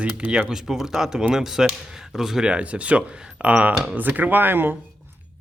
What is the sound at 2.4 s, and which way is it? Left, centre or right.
Speech, right.